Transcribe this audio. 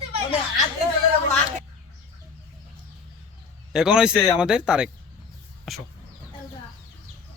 এখন হইছে আমাদের তারেক। আসো।